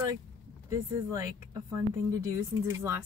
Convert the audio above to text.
Like, this is like a fun thing to do since it's last.